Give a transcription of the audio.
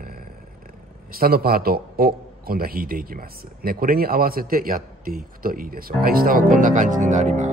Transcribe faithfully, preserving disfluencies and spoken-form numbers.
下のパートを今度は弾いていきます。ね、これに合わせてやっていくといいでしょう。はい、下はこんな感じになります。